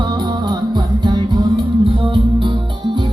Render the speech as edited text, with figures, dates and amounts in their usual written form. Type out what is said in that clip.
อดขวัญใจคนจน